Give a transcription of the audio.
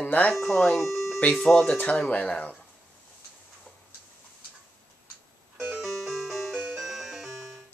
Knife coin before the time ran out.